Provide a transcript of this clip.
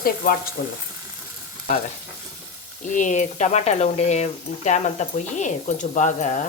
సేపు వాడ్చుకుందాం బాగా. ఈ టమాటాలో ఉండే తేమంతా పోయి కొంచెం బాగా.